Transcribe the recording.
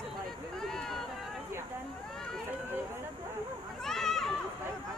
Like, yeah.